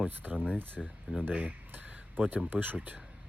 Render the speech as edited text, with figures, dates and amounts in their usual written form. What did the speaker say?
Страниці людей. Потім пишуть.